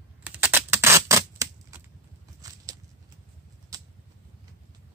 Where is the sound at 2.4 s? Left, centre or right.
Centre.